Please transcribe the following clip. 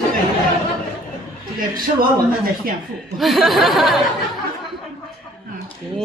这个赤裸裸的在炫富。